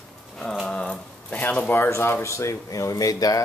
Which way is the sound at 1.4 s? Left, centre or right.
Left.